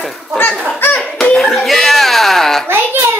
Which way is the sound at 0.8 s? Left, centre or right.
Left.